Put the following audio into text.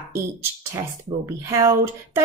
Each test will be held.